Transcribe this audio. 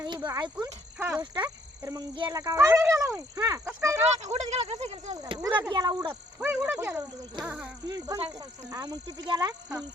ही ऐकून गोष्ट, तर मग गेला कावळा. हा. कसं काय? उडत गेला, कसं गेला? उडत गेला, उडत. होय, उडत गेला. हा, मग तिथे गेला मग.